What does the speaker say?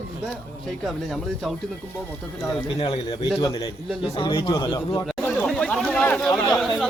ഇത് ഷെയ്ക്കാവില്ല, നമ്മൾ ചവിട്ടി നിൽക്കുമ്പോൾ മൊത്തത്തിലാവില്ല. പിന്നെ ഇളകില്ല, വെയിറ്റ് വന്നില്ല. ഇല്ലല്ലോ. വെയിറ്റ് വന്നല്ലോ.